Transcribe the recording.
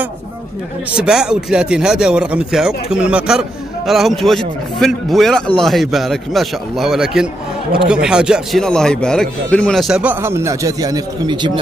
37. هذا هو الرقم تاعو. قلت لكم المقر راهم متواجد في البويره، الله يبارك ما شاء الله. ولكن قلت لكم حاجة خشينا الله يبارك. بالمناسبة ها من النعجات، يعني قلت لكم يجيب.